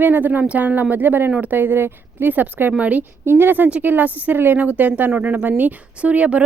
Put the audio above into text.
ನೀವೇನಾದರೂ ನಮ್ಮ ಚಾನಲ್ನ ಮೊದಲೇ ಬಾರಿ ನೋಡ್ತಾ ಇದ್ದರೆ ಪ್ಲೀಸ್ ಸಬ್ಸ್ಕ್ರೈಬ್ ಮಾಡಿ. ಇಂದಿನ ಸಂಚಿಕೆಯಲ್ಲಿ ಲಾಸ್ಟ್ ಸೀರಿಯಲ್ ಏನಾಗುತ್ತೆ ಅಂತ ನೋಡೋಣ ಬನ್ನಿ. ಸೂರ್ಯ ಬರೋ.